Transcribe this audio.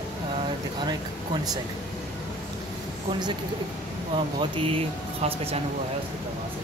दिखा रहा हूँ एक कोनिसेग। कोनिसेग की बहुत ही ख़ास पहचान हुआ है उसके दरवाजे।